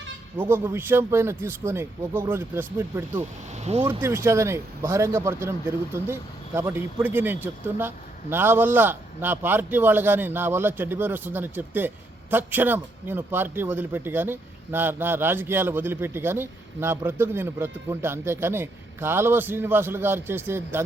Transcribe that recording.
ఒక్కొక్క విషయం పైన తీసుకొని ఒక్కొక్క రోజు ప్రెస్ మీట్ పెడుతూ పూర్తి విషయాలని బహిరంగపరచడం జరుగుతుంది. కాబట్టి ఇప్పటికీ నేను చెప్తున్నా, నా వల్ల నా పార్టీ వాళ్ళు కానీ నా వల్ల చెడ్డ పేరు వస్తుందని చెప్తే తక్షణం నేను పార్టీ వదిలిపెట్టి కానీ నా రాజకీయాలు వదిలిపెట్టి కానీ నా బ్రతుకు నేను బ్రతుకుంటే అంతేకాని కాలువ శ్రీనివాసులు గారు చేసే.